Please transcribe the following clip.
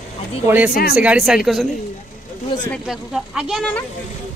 ପଳେଇ ଆସନ୍ତୁ, ସେ ଗାଡ଼ି ସାଇଡ୍ କରିଛନ୍ତି। ତୁଳସୀ ପାଟି ପାଖକୁ ଆଜ୍ଞା। ନା ନା।